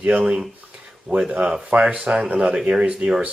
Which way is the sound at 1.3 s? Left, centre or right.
Right.